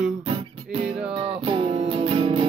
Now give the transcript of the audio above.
In a hole.